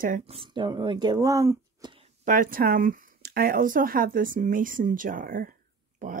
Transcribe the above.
don't really get along. But I also have this mason jar bottle.